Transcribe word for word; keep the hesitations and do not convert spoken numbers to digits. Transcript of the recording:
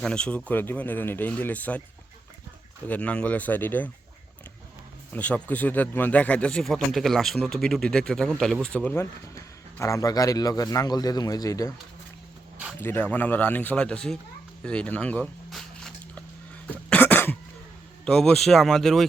এখানে সুযোগ করে দিবেন। এদের এটা ইঞ্জিনের সাইড, এদের নাঙ্গলের সাইড, এটা মানে সব কিছু মানে দেখাইতেছি। প্রথম থেকে লাস্ট পর্যন্ত ভিডিওটি দেখতে থাকুন, তাহলে বুঝতে পারবেন। আর আমরা গাড়ির লগের নাঙ্গল দিয়ে দেবো, এই যে এটা, যেটা মানে আমরা রানিং চালাইতেছি, এই যে এটা নাঙ্গল। তো অবশ্যই আমাদের ওই।